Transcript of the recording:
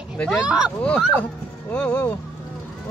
Udah jadi. Oh.